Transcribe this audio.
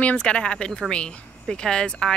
Premium's gotta happen for me because I